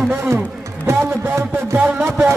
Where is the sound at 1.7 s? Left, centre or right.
Centre.